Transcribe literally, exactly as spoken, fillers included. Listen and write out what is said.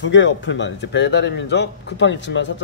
두 개의 어플만 이제 배달의 민족, 쿠팡이츠만.